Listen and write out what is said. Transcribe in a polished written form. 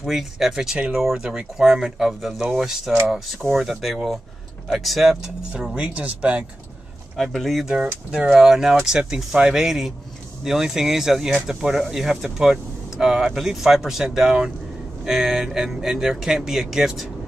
Week, FHA lowered the requirement of the lowest score that they will accept through Regions Bank. I believe they're now accepting 580. The only thing is that you have to put I believe 5% down, and there can't be a gift.